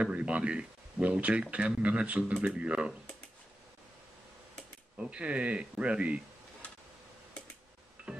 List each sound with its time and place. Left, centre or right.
0.0 s speech: centre
4.9 s speech: centre
8.0 s music: centre